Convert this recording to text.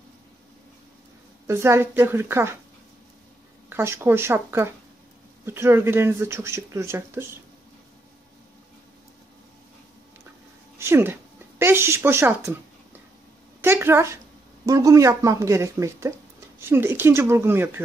Özellikle hırka, kaşkol, şapka bu tür örgülerinizde çok şık duracaktır. Şimdi 5 şiş boşalttım. Tekrar burgumu yapmam gerekmekte. Şimdi ikinci burgumu yapıyorum.